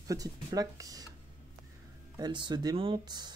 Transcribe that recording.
Petite plaque, elle se démonte.